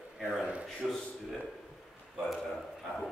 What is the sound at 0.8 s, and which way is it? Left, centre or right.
Speech, centre.